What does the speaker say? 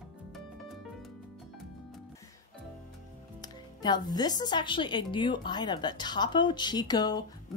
Now this is actually a new item that Topo Chico